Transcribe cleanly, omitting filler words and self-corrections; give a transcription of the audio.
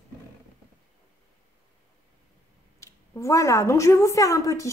Voilà, donc je vais vous faire un petit